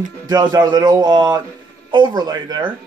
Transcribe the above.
Does our little overlay there.